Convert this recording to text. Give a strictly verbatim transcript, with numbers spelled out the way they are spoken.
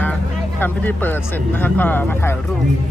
ทำพิธีเปิดเสร็จนะครับก็มาถ่ายรูป